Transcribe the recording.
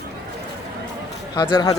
হাজার হাজার।